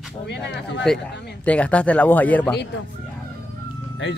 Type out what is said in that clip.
Te gastaste la voz ayer, va.